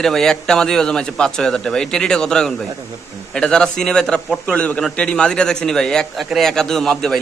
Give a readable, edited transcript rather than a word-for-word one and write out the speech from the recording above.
ভাই একটা মাদি জমাইছে 5-6 হাজার টাকা ভাই। এই টেডিটা কত রাখুন ভাই? এটা যারা চিনে ভাই তারা পট করে দেবে, কেন টেডি মাদিটা দেখছেন ভাই, এক একেবারে এক দুই মাপ দিয়ে ভাই।